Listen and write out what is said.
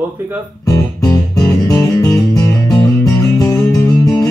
Pickup.